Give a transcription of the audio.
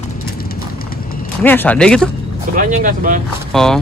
Ini SAD gitu? Sebelahnya enggak sebelah. Oh.